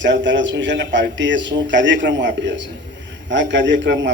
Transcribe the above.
વિચારધારા શું છે અને પાર્ટીએ શું કાર્યક્રમો આપ્યા છે, આ કાર્યક્રમ.